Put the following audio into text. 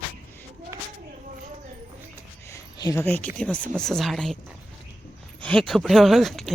हे बघा, हे किती मस्त मस्त झाड आहेत. हे कपडे वाळत घातले.